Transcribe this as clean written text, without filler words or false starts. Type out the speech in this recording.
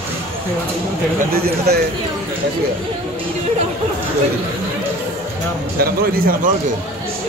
ശരംബ്രോ, ഇനി ശരംബ്രോ.